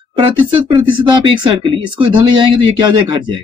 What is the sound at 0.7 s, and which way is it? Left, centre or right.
Speech, centre.